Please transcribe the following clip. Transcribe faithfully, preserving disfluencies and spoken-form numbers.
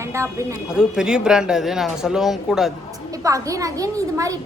வேண்டாம் அப்படின்னு நினைக்கிறேன். அதுவும் பெரிய பிராண்ட், அது நாங்கள் சொல்லவும் கூடாது. இப்போ அகைன் அகைன் இது மாதிரி.